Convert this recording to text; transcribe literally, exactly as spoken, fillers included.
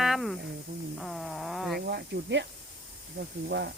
เออผู้หญิง อ๋อ แสดงว่าจุดเนี้ยก็คือว่า